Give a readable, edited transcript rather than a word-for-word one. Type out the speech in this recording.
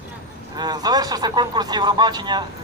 Завершився конкурс Євробачення.